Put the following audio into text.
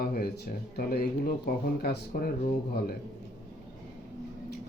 হয়েছে। তাহলে এগুলো কখন কাজ করে? রোগ হলে।